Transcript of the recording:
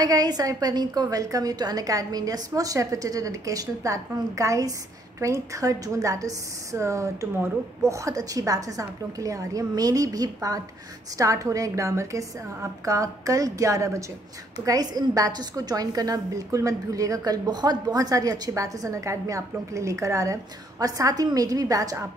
Hi guys, I'm Parneet Kaur. Welcome you to Unacademy, India's most reputed educational platform. Guys, 23rd June, that is tomorrow. बहुत अच्छी batches आप लोगों के लिए आ रही है। मेरी भी बात स्टार्ट हो रहे हैं ग्रामर के आपका कल 11 बजे। तो गाइस, इन बैचेस को ज्वाइन करना बिल्कुल मत भूलिएगा। कल बहुत बहुत सारी अच्छी बैचेस अनअकैडमी आप लोगों के लिए लेकर आ रहा है और साथ ही मेरी भी बैच आप